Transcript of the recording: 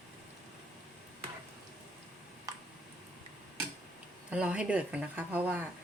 รอให้เดือดก่อนนะคะ เพราะว่า